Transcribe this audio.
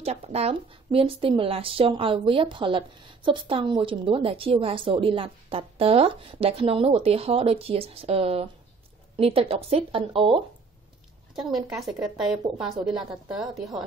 ចាប់ផ្ដើមមាន stimulation ឲ្យវាផលិត substance មួយចំនួនដែលជា vasodilatator ដែលក្នុងនោះឧទាហរណ៍ដូចជា nitric oxide NO។ អញ្ចឹងមានការ sécréter ពួក vasodilatator ឧទាហរណ៍។